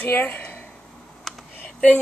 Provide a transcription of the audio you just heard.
Here. Then.